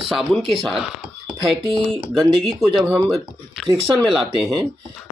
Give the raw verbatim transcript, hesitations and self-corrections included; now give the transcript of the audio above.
साबुन के साथ फैटी गंदगी को जब हम फ्रिक्शन में लाते हैं।